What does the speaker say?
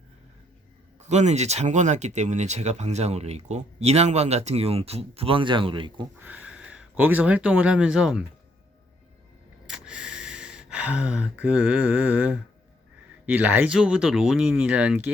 그거는 이제 잠궈놨기 때문에 제가 방장으로 있고, 인왕방 같은 경우는 부방장으로 있고, 거기서 활동을 하면서 이 Rise of the Ronin이라는.